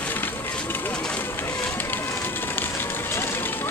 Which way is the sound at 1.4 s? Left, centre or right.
Left.